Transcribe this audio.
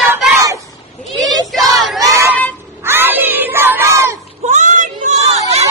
Best! East or West, Ali is the best! Vote for.